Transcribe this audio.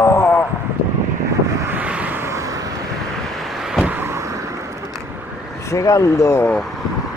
Llegando.